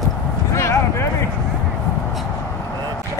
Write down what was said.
Yeah, baby.